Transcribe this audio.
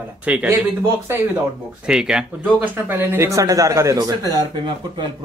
ठीक है, ये विद बॉक्स है, ये विदाउट बॉक्स है। ठीक है, तो जो कस्टमर पहले 61,000 का दे दोगे। 61,000 रुपए में आपको 12।